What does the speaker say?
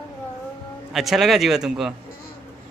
अच्छा लगा जीवा तुमको?